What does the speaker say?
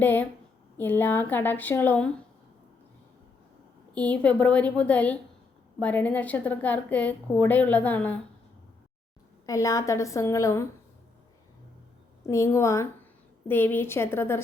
എല്ലാ കടാക്ഷങ്ങളും ഈ ഫെബ്രുവരി മുതൽ ഭരണി നക്ഷത്രക്കാർക്ക് കൂടെയുള്ളതാണ്. എല്ലാ തടസ്സങ്ങളും നീങ്ങുവാൻ ദേവീ ക്ഷേത്ര.